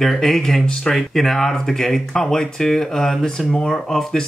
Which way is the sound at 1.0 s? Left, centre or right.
Centre.